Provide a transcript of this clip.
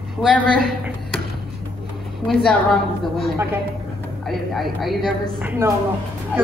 Whoever wins that round is the winner. Okay. Are you nervous? No.